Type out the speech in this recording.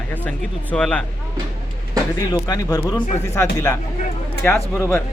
ह्या संगीत उत्सवाला अगदी लोकांनी भरभरून प्रतिसाद दिला. त्याचबरोबर.